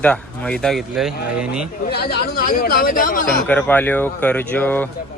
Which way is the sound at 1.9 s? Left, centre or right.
Left.